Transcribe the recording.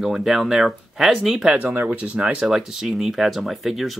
Going down there. Has knee pads on there, which is nice. I like to see knee pads on my figures.